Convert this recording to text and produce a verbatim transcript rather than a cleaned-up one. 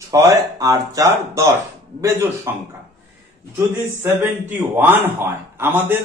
ছয় আর চার দশ, বেজোড় সংখ্যা। যদি সেভেন্টি ওয়ান হয় আমাদের।